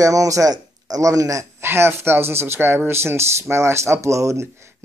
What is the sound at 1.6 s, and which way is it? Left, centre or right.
Speech, right.